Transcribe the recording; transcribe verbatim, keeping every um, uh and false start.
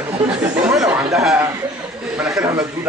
لو عندها مناخيرها مسدودة.